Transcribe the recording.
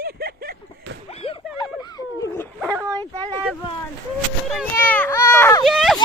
Gdzie mój telefon? O nie! O!